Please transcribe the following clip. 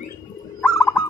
(no speech)